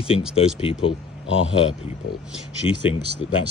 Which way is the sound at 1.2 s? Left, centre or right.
Left.